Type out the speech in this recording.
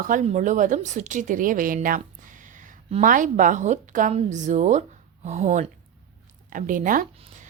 பகல் முழுவதும் சுற்றி திரிய வேண்டாம். மை பஹுத் கம்சோர் ஹோன் அப்படின்னா.